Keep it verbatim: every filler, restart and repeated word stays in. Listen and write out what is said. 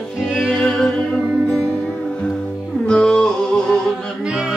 Him. Though the